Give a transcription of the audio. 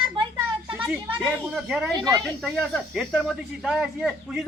ભાઈ તમારા જેવા બીજી બે નહીં. ગુનો ઘેર આવીને રોધીને તૈયાર છે. ખેતરમાંથી સીધા આયા છીએ. પૂછી.